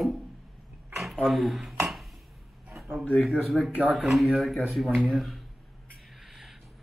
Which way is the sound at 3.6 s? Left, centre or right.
Centre.